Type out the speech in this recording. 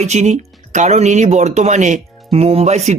চিনি, কারণ ইনি বর্তমানে মুম্বাই সিটি।